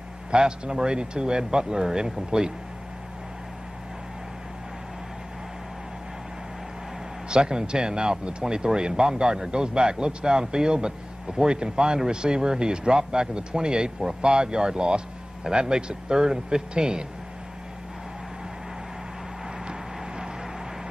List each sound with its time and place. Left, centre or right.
0.3 s speech: right
7.2 s speech: right